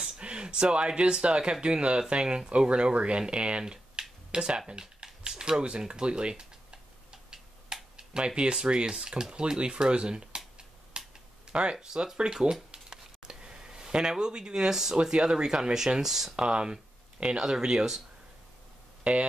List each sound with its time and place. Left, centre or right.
0.2 s speech: right
4.3 s computer keyboard: right
5.4 s tick-tock: right
8.4 s speech: right
10.9 s finger snapping: right
11.7 s speech: centre
12.9 s a sound: centre
15.0 s speech: centre
16.3 s speech: right